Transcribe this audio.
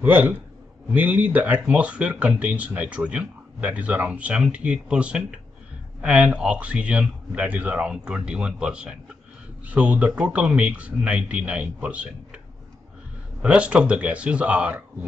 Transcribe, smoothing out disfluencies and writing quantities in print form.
Well, mainly the atmosphere contains nitrogen, that is around 78%, and oxygen, that is around 21%. So the total makes 99%. Rest of the gases are